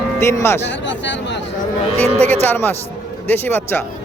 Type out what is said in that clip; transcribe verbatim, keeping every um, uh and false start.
তিন মাস, তিন থেকে চার মাস, দেশি বাচ্চা।